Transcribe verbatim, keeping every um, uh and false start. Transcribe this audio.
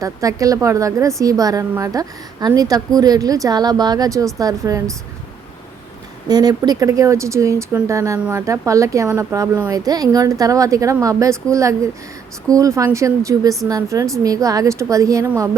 తక్కెళ్ళపాడు దగ్గర see bar అనమాట. అన్నీ తక్కువ రేట్లు, చాలా బాగా చూస్తారు ఫ్రెండ్స్. నేను ఎప్పుడు ఇక్కడికే వచ్చి చూపించుకుంటాను అనమాట పళ్ళకి ఏమైనా ప్రాబ్లం అయితే. ఇంకోటి తర్వాత ఇక్కడ మా అబ్బాయి స్కూల్ దగ్గర స్కూల్ ఫంక్షన్ చూపిస్తున్నాను ఫ్రెండ్స్ మీకు. ఆగస్టు పదిహేను మా అబ్బాయి.